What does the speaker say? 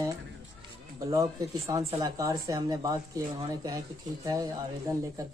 Block के किसान सलाहकार से हमने बात की, उन्होंने कहा कि ठीक है, आवेदन लेकर।